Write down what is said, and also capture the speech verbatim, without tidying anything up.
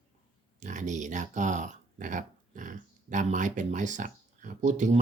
นะนี่นะก็นะครับนะด้ามไม้เป็นไม้สักพูดถึง